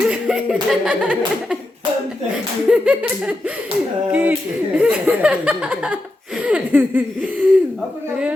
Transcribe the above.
কি?